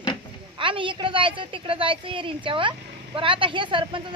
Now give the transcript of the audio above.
आम्ही इकडे जायचं तिकडे जायचं एरिंच्यावर, पण आता हे सरपंच.